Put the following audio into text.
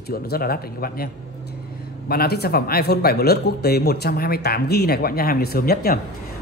Chữa nó rất là đắt đấy các bạn nhé. Bạn nào thích sản phẩm iPhone 7 Plus quốc tế 128 GB này các bạn nhé, hàng sớm nhất nhá.